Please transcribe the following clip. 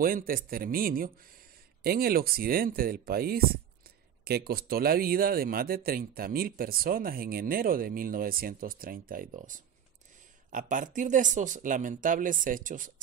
Exterminio en el occidente del país, que costó la vida de más de 30.000 personas en enero de 1932. A partir de esos lamentables hechos,